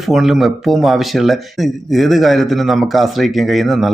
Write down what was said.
ഫോണിലും എപ്പോഴും ആവശ്യമുള്ള, ഏത് കാര്യത്തിനും നമുക്ക് ആശ്രയിക്കാൻ കഴിയുന്ന.